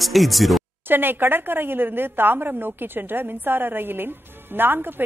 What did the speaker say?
80. Chennai கடற்கரையிலிருந்து தாம்பரம் நோக்கி சென்ற மின்சார ரயிலின் 4.